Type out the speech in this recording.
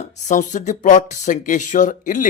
ಸಂಸಿದ್ಧಿ plot, Sankeshwar ಇಲ್ಲಿ.